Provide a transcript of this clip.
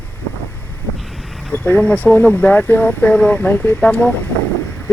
Ito yung nasunog dati oh, pero makikita mo.